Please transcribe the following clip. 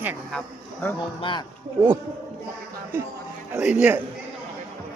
แข่งครับ งงมาก โอ้ อะไรเนี่ย